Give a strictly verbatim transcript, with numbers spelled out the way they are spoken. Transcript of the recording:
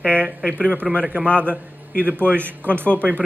É imprime a primeira camada e depois, quando for para imprimir